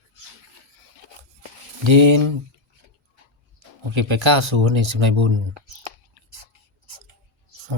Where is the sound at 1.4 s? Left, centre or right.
Right.